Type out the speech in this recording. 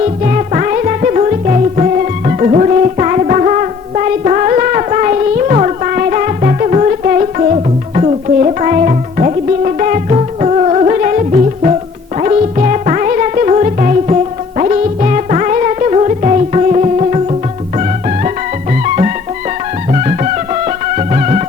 পায়রাকে ভুরকাইছে। ওরে কার বাহা বাড়ি ধলা পায়রি মোর পায়রা তাকে ভুরকাইছে। সুখের পায়রা একদিন দেখো ওরেল দিছে, বাড়িতে পায়রাকে ভুরকাইছে, বাড়িতে পায়রাকে ভুরকাইছে।